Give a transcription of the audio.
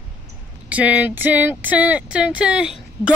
10, 10, 10, 10, 10. Go.